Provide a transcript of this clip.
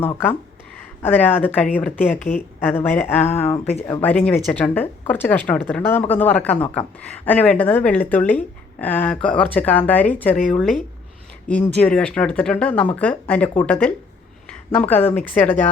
നോക്കാം. അത് കഴുകി വൃത്തിയാക്കി അത് വരിഞ്ഞ് വെച്ചിട്ടുണ്ട്. കുറച്ച് കഷ്ണം എടുത്തിട്ടുണ്ട്. അത് നമുക്കൊന്ന് വറക്കാൻ നോക്കാം. അതിന് വേണ്ടുന്നത് വെളുത്തുള്ളി, കുറച്ച് കാന്താരി, ചെറിയുള്ളി, ഇഞ്ചി ഒരു കഷ്ണം എടുത്തിട്ടുണ്ട്. നമുക്ക് അതിന്റെ കൂട്ടത്തിൽ നമുക്കത് മിക്സിയുടെ.